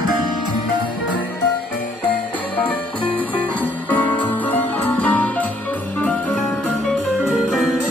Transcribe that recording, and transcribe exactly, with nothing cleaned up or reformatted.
(no speech)